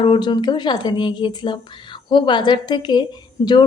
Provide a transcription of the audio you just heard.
অর্জুনকেও সাথে নিয়ে গিয়েছিলাম। ও বাজার থেকে জোর।